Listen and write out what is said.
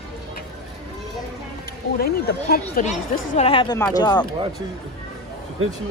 Oh, they need the pump for these. This is what I have in my job. She watching. She